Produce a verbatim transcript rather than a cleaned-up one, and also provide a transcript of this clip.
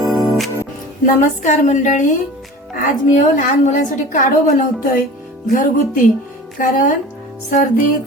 नमस्कार मंडळी, आज मी हो लहान मुलांसाठी काढो बनवतोय घरगुती, कारण सर्दी.